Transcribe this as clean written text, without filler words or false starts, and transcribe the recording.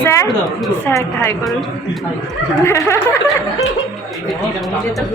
Sir, sir একটা high করুন।